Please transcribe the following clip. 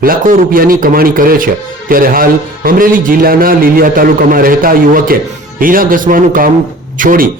લાખો રૂપિયાની કમાણી કરે છે. ત્યારે હાલ અમરેલી જિલ્લાના લીલિયા તાલુકામાં રહેતા યુવકે હીરા ઘસવાનું કામ છોડી.